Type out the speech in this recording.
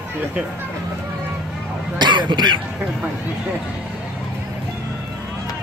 Yeah.